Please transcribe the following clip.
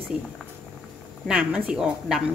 น้ำมันสิออกดำ